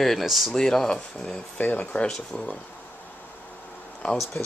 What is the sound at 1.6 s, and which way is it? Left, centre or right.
Speech, left.